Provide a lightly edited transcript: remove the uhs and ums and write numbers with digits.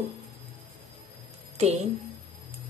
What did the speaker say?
3।